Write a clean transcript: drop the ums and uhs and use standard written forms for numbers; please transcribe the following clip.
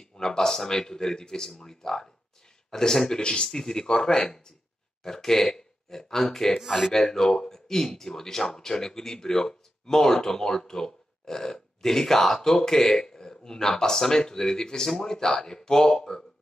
Un abbassamento delle difese immunitarie. Ad esempio le cistiti ricorrenti, perché anche a livello intimo, diciamo, c'è un equilibrio molto molto delicato che un abbassamento delle difese immunitarie può